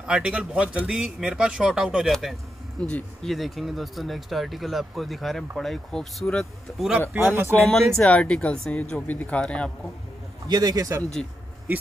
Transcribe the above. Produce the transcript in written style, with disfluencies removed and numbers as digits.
Article बहुत जल्दी मेरे पास शॉर्ट आउट हो जाते हैं। जी ये देखेंगे दोस्तों, नेक्स्ट आर्टिकल आपको दिखा रहे हैं, बड़ा ही खूबसूरत पूरा pure uncommon से आर्टिकल्स हैं ये जो भी दिखा रहे हैं आपको। ये देखिए सर जी। इस